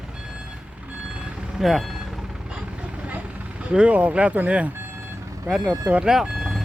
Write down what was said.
เนี่ย รื้อออกแล้วตัวนี้ แบนเติดแล้ว